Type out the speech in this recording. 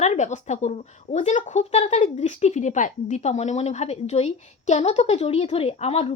ব্যবস্থা করুন, ও যেন খুব তাড়াতাড়ি দৃষ্টি ফিরে পায়। দীপা মনে মনে ভাবে, জয়ী কেন তোকে জড়িয়ে ধরে আমার।